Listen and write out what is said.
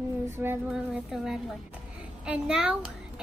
This red one with the red one. And now.